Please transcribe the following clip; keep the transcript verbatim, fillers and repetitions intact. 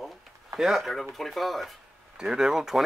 Yeah. Daredevil twenty-five. Daredevil twenty.